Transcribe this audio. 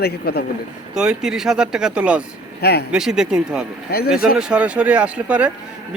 রেখে কথা বলেন। তো ওই 30,000 টাকা তো লস, হ্যাঁ, বেশি দিয়ে কিনতে হবে। হ্যাঁ, এজন্য সরাসরি আসলে পারে।